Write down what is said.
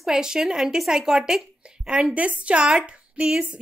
Question, antipsychotic, and this chart, please,